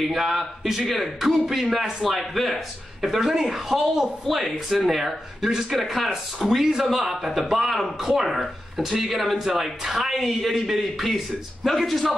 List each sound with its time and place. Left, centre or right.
0.0 s speech: centre
5.7 s speech: centre
6.5 s speech: centre